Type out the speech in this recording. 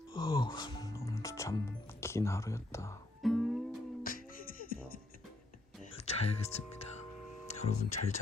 오늘도 참 긴 하루였다. 자야겠습니다. 여러분 잘 자.